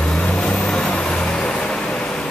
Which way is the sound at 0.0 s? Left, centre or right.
Left.